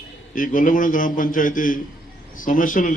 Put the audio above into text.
ఈ గొల్లగూడెం గ్రామ పంచాయతీ సమస్యలు.